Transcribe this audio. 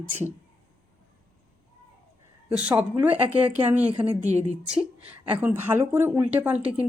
তো সবগুলো একে একে আমি এখানে দিয়ে দিচ্ছি। এখন ভালো করে উল্টে পাল্টে কিন্তু।